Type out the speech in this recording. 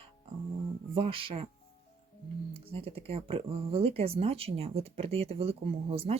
Ваше, знаєте, таке велике значення, ви придаєте великому значенню.